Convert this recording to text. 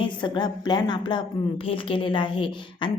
सगळा प्लॅन आपला फेल केलेला आहे आणि.